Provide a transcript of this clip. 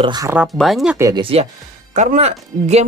Berharap banyak ya guys ya. Karena game